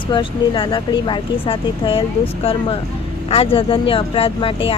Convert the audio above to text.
વર્ષની નાનકડી બાળકી સાથે થયેલ દુષ્કર્મ, આ જઘન્ય અપરાધ માટે.